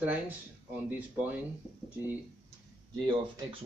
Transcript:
Constraints on this point, g of x.